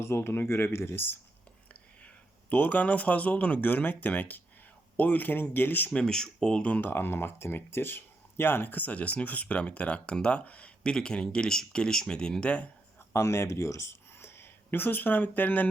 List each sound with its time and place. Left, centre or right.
0.0 s speech: left
5.9 s speech: centre
13.1 s speech: left